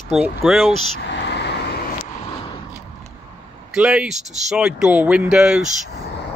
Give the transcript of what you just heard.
Brought grills, glazed side door windows.